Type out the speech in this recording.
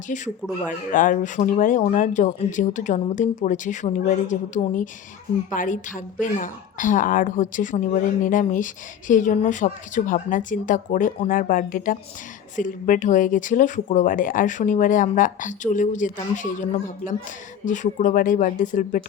আজকে শুক্রবার আর শনিবারে ওনার যেহেতু জন্মদিন পড়েছে, শনিবারে যেহেতু উনি বাড়ি থাকবে না, আর হচ্ছে শনিবারে নিরামিষ, সেই জন্য সব কিছু ভাবনা চিন্তা করে ওনার বার্থডেটা সেলিব্রেট হয়ে গেছিলো শুক্রবারে। আর শনিবারে আমরা চলেও যেতাম, সেই জন্য ভাবলাম যে শুক্রবারেই বার্থডে সেলিব্রেট।